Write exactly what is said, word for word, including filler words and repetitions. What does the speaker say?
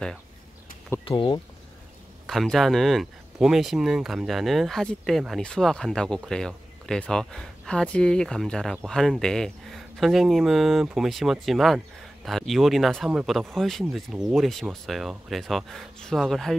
보통 감자는 봄에 심는 감자는 하지 때 많이 수확한다고 그래요. 그래서 하지 감자라고 하는데 선생님은 봄에 심었지만 다 이월이나 삼월보다 훨씬 늦은 오월에 심었어요. 그래서 수확을 할